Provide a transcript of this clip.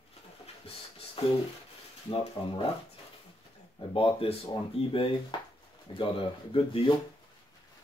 It's still not unwrapped. I bought this on eBay. I got a good deal.